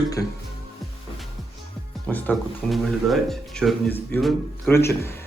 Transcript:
Ось так от вони виглядають, чорні з білим. Коротше,